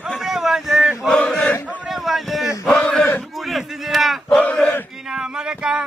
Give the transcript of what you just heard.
Ina mageka.